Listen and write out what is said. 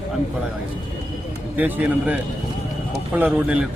ಹಮ್ಮಿಕೊಳ್ಳಲಾಗಿದೆ. ಉದ್ದೇಶ ಏನಂದರೆ, ಕೊಪ್ಪಳ ರೋಡ್ನಲ್ಲಿ.